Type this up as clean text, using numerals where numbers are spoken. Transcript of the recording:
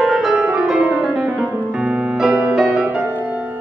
(no speech)